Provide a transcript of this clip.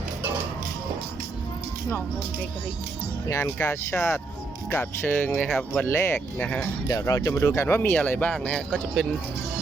หนองมนเบเกอรี่ งานกาชาดกาบเชิงนะครับ วันแรกนะฮะเดี๋ยวเราจะมาดูกันว่ามีอะไรบ้างนะฮะก็จะเป็น